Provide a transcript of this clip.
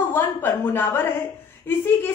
1 पर मुनावर है। इसी के।